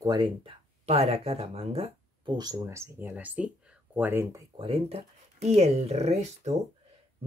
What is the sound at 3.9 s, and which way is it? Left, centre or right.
Speech, right.